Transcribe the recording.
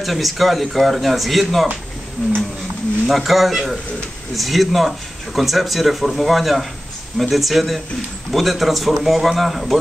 Міська лікарня згідно концепції реформування медицини буде трансформована або